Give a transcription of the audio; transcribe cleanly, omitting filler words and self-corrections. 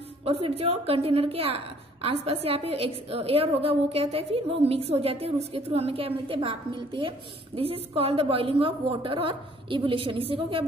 और फिर जो कंटेनर के आसपास यहाँ पे एयर होगा वो क्या होता है, फिर वो मिक्स हो जाती है और उसके थ्रू हमें क्या मिलती है, भाप मिलती है। This is called the boiling of water और इबुलिशन। इसी को क्या